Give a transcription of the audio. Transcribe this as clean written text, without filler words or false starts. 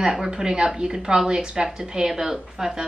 That we're putting up, you could probably expect to pay about 5,000.